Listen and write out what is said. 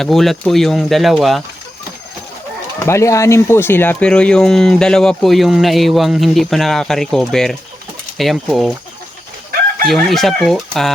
Nagulat po yung dalawa. Bali anim po sila pero yung dalawa po yung naiwang hindi pa nakaka-recover. Ayan po, oh. Yung isa po,